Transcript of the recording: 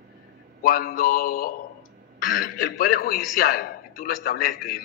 Cuando el Poder Judicial, y tú lo establezcas y